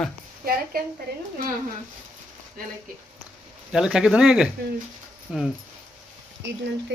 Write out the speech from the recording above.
ಏಲಕ್ಕಿ ಅಂತಾರೇನು? ಏಲಕ್ಕಿ. ಏಲಕ್ಕಿ ಹಾಕಿದ್ದಾನೆ ಈಗ. ಹ್ಞೂ. ಇದು ನನ್ನ.